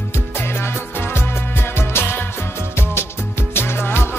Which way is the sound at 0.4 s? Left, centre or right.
Left.